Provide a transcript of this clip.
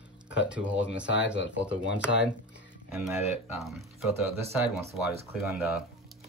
Cut two holes in the sides, let it filter one side, and let it filter out this side. Once the water is clear on the